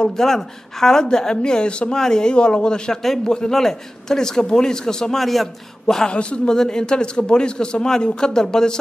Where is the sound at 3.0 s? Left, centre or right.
Centre.